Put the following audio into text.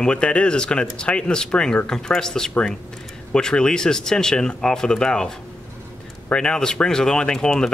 And what that is, it's going to tighten the spring or compress the spring, which releases tension off of the valve. Right now the springs are the only thing holding the